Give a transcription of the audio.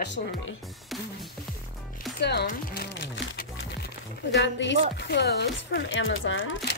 Special to me. So, we got these clothes from Amazon.